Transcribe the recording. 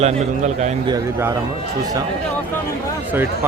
800కి అయింది అది బేరము చూసాం. సో ఇటు.